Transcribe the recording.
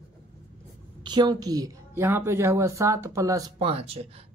क्योंकि यहाँ पे जो है वह 7 + 5।